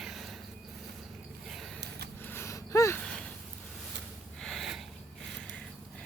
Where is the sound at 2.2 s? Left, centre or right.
Left.